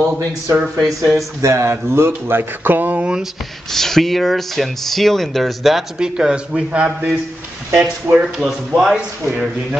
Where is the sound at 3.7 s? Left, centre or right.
Centre.